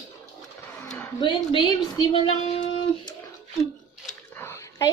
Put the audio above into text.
Babes, di mo lang. Ay.